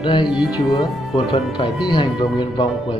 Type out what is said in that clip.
Ra ý Chúa, bổn phận phải thi hành vào nguyện vọng của.